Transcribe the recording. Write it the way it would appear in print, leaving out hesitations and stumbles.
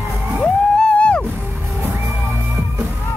Woo!